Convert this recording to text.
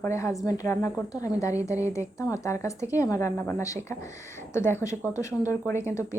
পরে হাজব্যান্ড রান্না করতো আর আমি দাঁড়িয়ে দাঁড়িয়ে দেখতাম, আর তার কাছ থেকেই আমার রান্না বান্না শেখা। তো দেখো সে কত সুন্দর করে কিন্তু।